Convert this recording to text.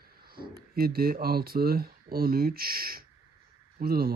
7, 6, 13. Burada da mı?